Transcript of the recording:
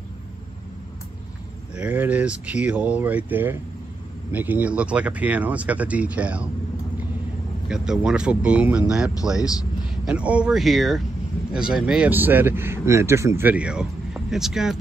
There it is, keyhole right there, making it look like a piano. It's got the decal. Got the wonderful boom in that place. And over here, as I may have said in a different video, it's got